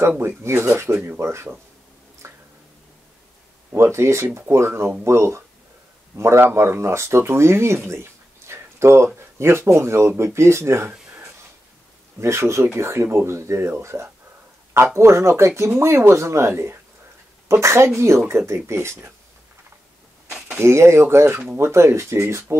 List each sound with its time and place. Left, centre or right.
0.2 s speech: right
2.2 s whispering: right
3.7 s speech: right
12.2 s speech: right
20.2 s a sound: centre
20.5 s speech: right